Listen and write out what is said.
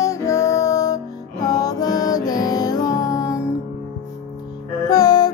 All the day long.